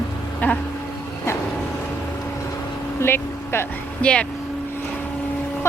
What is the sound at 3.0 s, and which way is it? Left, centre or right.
Speech, left.